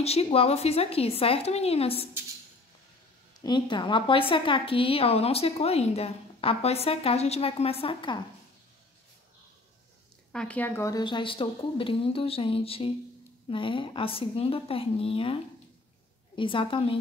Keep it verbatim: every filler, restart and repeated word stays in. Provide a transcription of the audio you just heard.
Igual eu fiz aqui, certo, meninas? Então, após secar aqui, ó, não secou ainda. Após secar, a gente vai começar cá. Aqui agora eu já estou cobrindo, gente, né, a segunda perninha, exatamente.